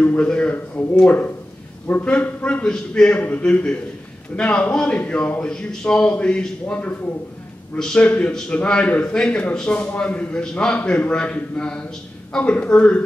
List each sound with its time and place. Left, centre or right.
0.0 s a man's voice: centre